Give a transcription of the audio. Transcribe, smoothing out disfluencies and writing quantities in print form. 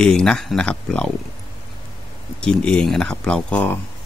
องนะครับ เรา กินเองนะครับ เราก็